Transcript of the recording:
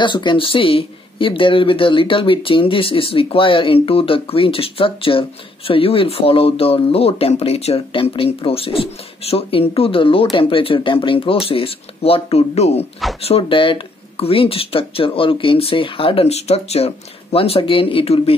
As you can see, if there will be the little bit changes is required into the quench structure, so you will follow the low temperature tempering process. So into the low temperature tempering process, what to do so that quench structure, or you can say hardened structure, once again it will be